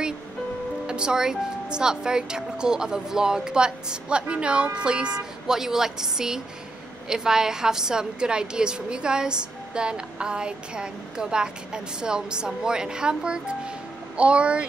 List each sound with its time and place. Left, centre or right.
0.8 s a woman's voice: centre